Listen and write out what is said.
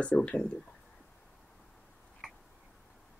से उठेंगे।